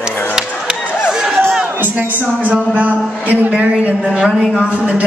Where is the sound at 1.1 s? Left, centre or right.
Centre.